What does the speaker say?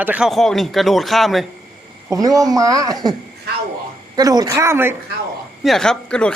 จะเข้าคอกนี่กระโดดข้ามเลย ผมนึกว่าม้า เข้าเหรอ กระโดดข้ามเลย เข้าเหรอ เนี่ยครับ กระโดด